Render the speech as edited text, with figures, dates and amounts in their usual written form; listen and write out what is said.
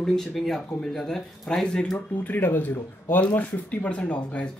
Including shipping ये आपको मिल जाता है। प्राइस देख लो 2300, almost 50% off guys.